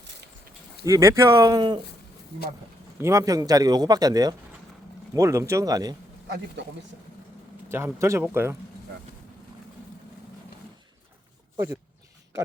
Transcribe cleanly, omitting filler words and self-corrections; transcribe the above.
이게 몇 평? 2만 평. 2만 평짜리 요거밖에 안 돼요? 뭘 너무 적은 거 아니에요? 딴 집 조금 있어. 자, 한번 들셔볼까요? 어제.